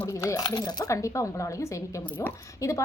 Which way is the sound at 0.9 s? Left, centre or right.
Left.